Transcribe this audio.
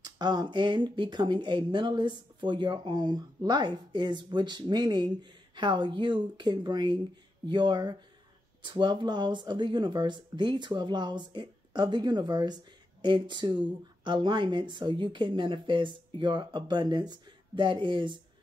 And becoming a mentalist for your own life is which meaning how you can bring your 12 laws of the universe, the 12 laws of the universe into alignment so you can manifest your abundance that is